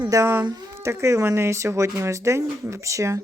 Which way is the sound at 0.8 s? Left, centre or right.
Right.